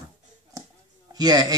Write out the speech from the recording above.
Here